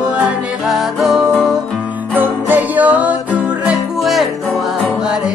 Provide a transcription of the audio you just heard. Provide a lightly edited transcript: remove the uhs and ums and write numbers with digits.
Anegado, donde yo tu recuerdo ahogaré.